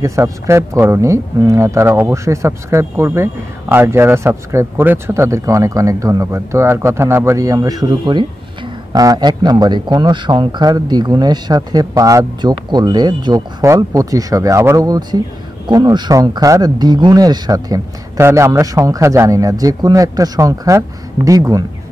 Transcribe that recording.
Subscribe করনি তারা অবশ্যই সাবস্ক্রাইব করবে, আর যারা সাবস্ক্রাইব করেছো তাদেরকে অনেক অনেক ধন্যবাদ। তো আর কথা না বাড়িয়ে আমরা শুরু করি। এক নম্বরে, কোনো সংখ্যার দ্বিগুণের সাথে 5 যোগ করলে যোগফল 25 হবে। আবারও বলছি, কোনো সংখ্যার দ্বিগুণের সাথে, তাহলে আমরা সংখ্যা জানি না, যে কোনো একটা সংখ্যার দ্বিগুণ।